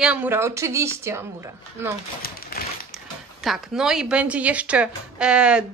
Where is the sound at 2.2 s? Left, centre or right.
Left.